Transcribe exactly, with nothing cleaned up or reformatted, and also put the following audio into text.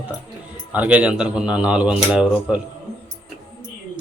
అర కేజీ ఎంత అనుకున్నా? నాలుగు వందల యాభై రూపాయలు.